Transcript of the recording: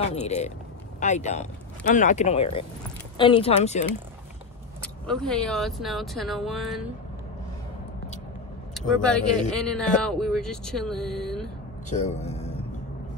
Don't need it. I don't. I'm not gonna wear it anytime soon. Okay, y'all, it's now 10:01. We're about to get in and out. We were just chilling. Chilling.